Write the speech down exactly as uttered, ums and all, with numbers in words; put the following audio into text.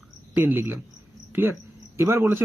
Ten লিখলাম। Clear? এবার বলেছে।